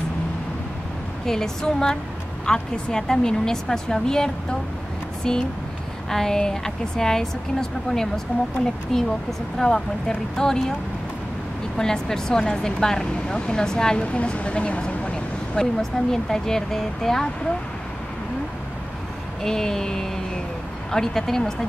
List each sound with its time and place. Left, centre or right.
1.2 s speech: centre
8.9 s speech: centre
11.7 s speech: centre
14.0 s speech: left; by 17.3 s centre
19.4 s speech: centre